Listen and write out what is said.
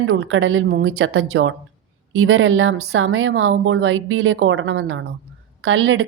ഉൾക്കടലിൽ മുങ്ങിച്ചത്ത ജോൺ. ഇവരെല്ലാം സമയമാവുമ്പോൾ വൈറ്റ്ബിയിലേക്ക് ഓടണമെന്നാണോ? കല്ലെടുക്കാൻ.